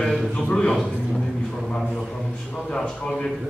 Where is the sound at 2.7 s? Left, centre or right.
Centre.